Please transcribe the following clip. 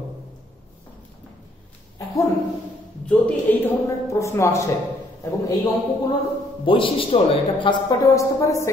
এখন যদি এই ধরনের প্রশ্ন আসে, এবং এই অঙ্কগুলোর বৈশিষ্ট্য হলো এটা ফার্স্ট পার্টেও আসতে পারে,